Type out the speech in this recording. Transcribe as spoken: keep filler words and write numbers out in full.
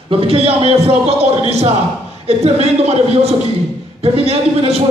Lo mi ke yama e vrouw ku a organisá e tremendo maravioso aki. Pe meneer di Venezuela.